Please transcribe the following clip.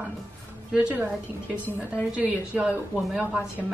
的，觉得这个还挺贴心的，但是这个也是我们要花钱买。